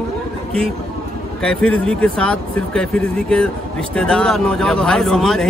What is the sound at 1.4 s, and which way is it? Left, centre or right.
A man's voice, centre.